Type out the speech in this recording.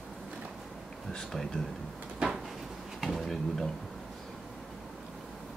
The spider, I think. I go down.